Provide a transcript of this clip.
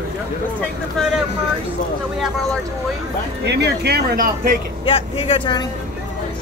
Let's take the photo first so we have all our toys. Give me your camera and I'll take it. Yeah, here you go, Tony.